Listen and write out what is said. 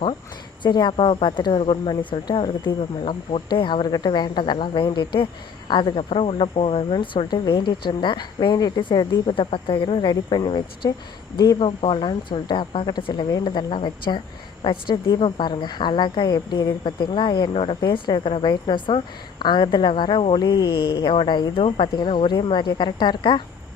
சரி, அப்பாவை பார்த்துட்டு ஒரு குட் மார்னிங் சொல்லிட்டு அவருக்கு தீபமெல்லாம் போட்டு அவர்கிட்ட வேண்டதெல்லாம் வேண்டிட்டு அதுக்கப்புறம் உள்ளே போவேன்னு சொல்லிட்டு வேண்டிகிட்டு இருந்தேன். வேண்டிட்டு சரி தீபத்தை பற்ற வைக்கணும் ரெடி பண்ணி வச்சுட்டு தீபம் போடலான்னு சொல்லிட்டு அப்பா கிட்ட சில வேண்டுதல்லாம் வச்சேன். வச்சுட்டு தீபம் பாருங்கள் அழகாக எப்படி எரியுது பார்த்தீங்களா? என்னோடய ஃபேஸில் இருக்கிற பிரைட்னஸும் அதில் வர ஒளியோட இதுவும் பார்த்திங்கன்னா ஒரே மாதிரி கரெக்டாக இருக்கா?